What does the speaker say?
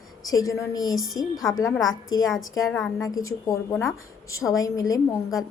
সেই জন্য নিয়ে এসেছি। ভাবলাম রাত্রিরে আজকে আর রান্না কিছু করব না, সবাই মিলে।